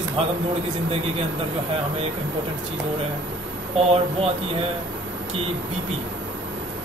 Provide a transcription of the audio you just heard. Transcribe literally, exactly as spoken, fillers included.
इस भागम दौड़ की ज़िंदगी के अंदर जो है हमें एक इम्पोर्टेंट चीज़ और है, और वो आती है कि बीपी।